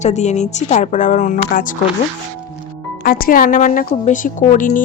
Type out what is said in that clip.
দিয়ে নিচ্ছি, তারপর আবার অন্য কাজ করব। আজকে রান্নাবান্না খুব বেশি করিনি।